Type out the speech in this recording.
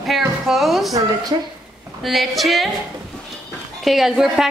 Pair of clothes. Leche. Leche. Okay, guys, we're packing.